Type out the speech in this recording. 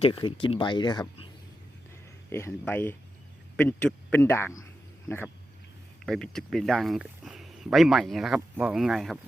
จะขึ้นกินใบด้วยครับ เห็นใบ เป็นจุดเป็นด่างนะครับ ใบเป็นจุดเป็นด่าง ใบใหม่นะครับว่าง่ายครับ